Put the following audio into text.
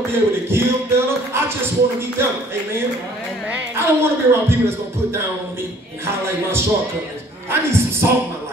To be able to give better. I just want to be better. Amen. Amen. I don't want to be around people that's going to put down on me and highlight my shortcomings. I need some salt in my life.